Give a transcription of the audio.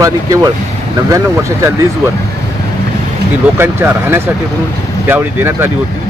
आणि केवळ 99 वर्षाच्या लीजवर ही लोकांच्या राहण्यासाठी म्हणून त्यावेळी देण्यात आली होती.